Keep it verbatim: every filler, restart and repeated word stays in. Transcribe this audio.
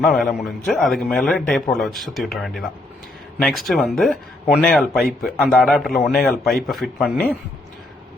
வேலை முடிஞ்சு. அதுக்கு மேலே டேப் ரோலை வச்சு சுற்றி விட்டுற வேண்டியதான். நெக்ஸ்ட்டு வந்து ஒன்னேகால் பைப்பு, அந்த அடாப்டரில் ஒன்னேகால் பைப்பை ஃபிட் பண்ணி.